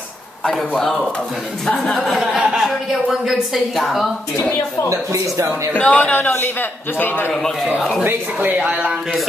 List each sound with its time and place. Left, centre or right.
0.6 s speech: centre
2.3 s speech: centre
2.6 s speech: centre
4.8 s speech: right
5.8 s a man's voice: left
7.6 s speech: centre
8.0 s speech: right